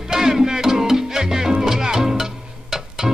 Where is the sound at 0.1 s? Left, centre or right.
Centre.